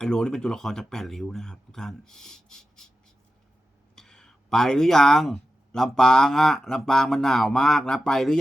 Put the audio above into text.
อโลนี่เป็นตัวละครจากแปดริ้วนะครับทุกท่าน ไปหรือยังลำปางอะลำปางมันหนาวมากนะไปหรือ